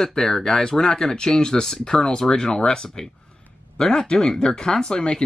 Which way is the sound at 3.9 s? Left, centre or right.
Left.